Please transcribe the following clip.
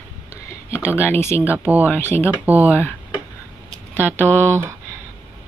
Ito galing Singapore. Singapore. Tato.